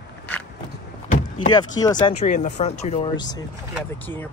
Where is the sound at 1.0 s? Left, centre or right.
Left.